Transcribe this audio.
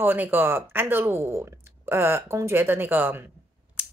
后那个安德鲁公爵的那个。